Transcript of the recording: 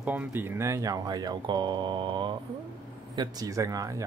方面咧，又係有個一致性啦。